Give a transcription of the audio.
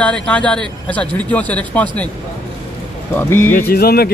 जा रहे, कहाँ जा रहे, ऐसा झिड़कियों से रिस्पांस नहीं। तो अभी ये चीज़ों में।